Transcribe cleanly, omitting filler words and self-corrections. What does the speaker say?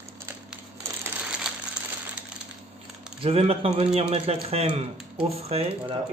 Je vais maintenant venir mettre la crème au frais. Voilà.